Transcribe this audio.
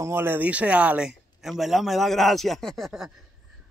Como le dice Ale, en verdad me da gracia.